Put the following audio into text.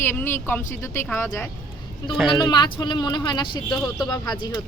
এমনি কম সিদ্ধতেই খাওয়া যায়, কিন্তু অন্যান্য মাছ হলে মনে হয় না সিদ্ধ হতো বা ভাজি হতো।